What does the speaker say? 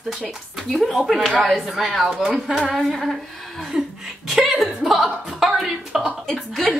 The shapes. You can open it. Oh my god, is it my album? Kids Pop Party Pop. It's good.